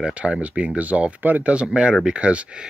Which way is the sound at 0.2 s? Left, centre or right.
Right.